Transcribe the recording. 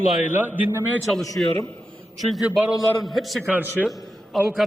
Kulağıyla dinlemeye çalışıyorum. Çünkü baroların hepsi karşı, avukat.